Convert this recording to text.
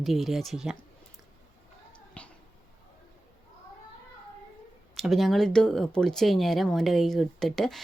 വരിക ചെയ്യാം. അപ്പോൾ ഞങ്ങളിത് പൊളിച്ച് കഴിഞ്ഞേരം മോന്റെ കയ്യിൽ എടുത്തിട്ട്.